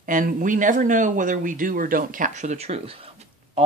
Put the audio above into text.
And we never know whether we do or don't capture the truth.